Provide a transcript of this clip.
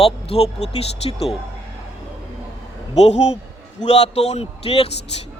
লব্ধ প্রতিষ্ঠিত বহু পুরাতন টেক্সট।